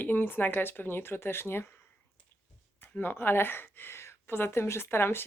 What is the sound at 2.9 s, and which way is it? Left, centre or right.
Speech, left.